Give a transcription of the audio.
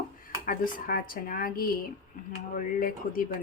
ಅದು ಸಹ ಚೆನ್ನಾಗಿ ಒಳ್ಳೆ ಕುದಿ ಬಂದು.